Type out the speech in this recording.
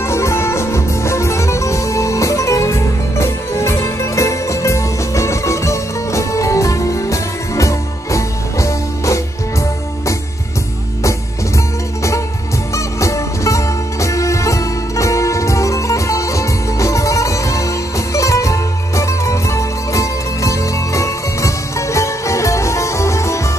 (no speech)